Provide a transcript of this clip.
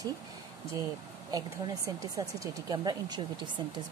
যে এক ধরনের সেন্টেন্স আছে যেটিকে আমরা ইন্টারোগেটিভ সেন্টেন্স।